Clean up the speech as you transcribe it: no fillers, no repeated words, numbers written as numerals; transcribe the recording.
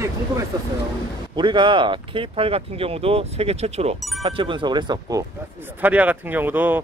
궁금했었어요. 우리가 K8 같은 경우도 세계 최초로 하체 분석을 했었고, 맞습니다. 스타리아 같은 경우도